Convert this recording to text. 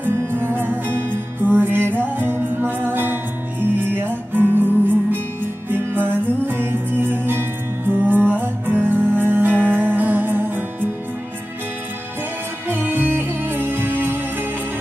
Kore rā e mau iāʻu te manu i te hoata. Te miʻi.